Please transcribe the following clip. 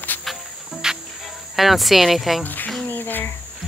I don't see anything. Me neither.